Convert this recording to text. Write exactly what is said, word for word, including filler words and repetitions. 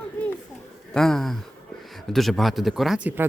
Та, дуже багато декорацій, правда.